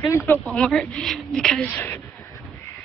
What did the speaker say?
We're gonna go to Walmart because.